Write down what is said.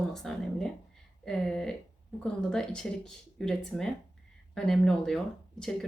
Olması önemli. Bu konuda da içerik üretimi önemli oluyor. İçerik